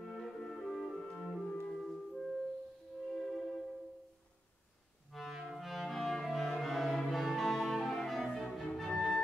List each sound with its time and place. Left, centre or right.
0.0 s music: centre
1.5 s music: centre
1.8 s music: centre
3.1 s music: centre
5.1 s accordion: centre
5.4 s music: centre
5.7 s music: centre
6.2 s cello: centre
7.0 s music: centre